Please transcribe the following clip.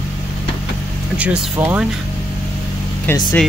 Just fine. You can see